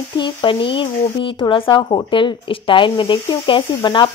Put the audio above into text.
थी पनीर, वो भी थोड़ा सा होटल स्टाइल में। देखती हूँ कैसी बना।